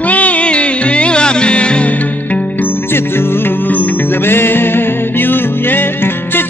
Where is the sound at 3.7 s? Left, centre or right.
Left.